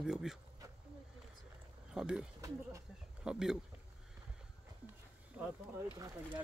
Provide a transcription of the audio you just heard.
بیو، بیو. ها، بیو. ها، بیو.